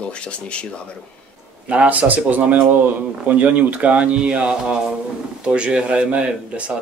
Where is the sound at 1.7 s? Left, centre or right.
Right.